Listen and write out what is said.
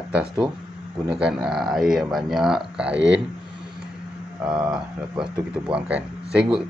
Atas tu gunakan air yang banyak, kain. Lepas tu kita buangkan. Saya